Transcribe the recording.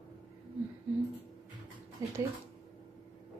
Этой.